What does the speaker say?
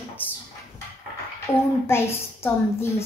It's all based on these.